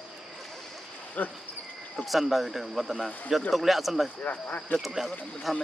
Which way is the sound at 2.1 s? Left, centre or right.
Centre.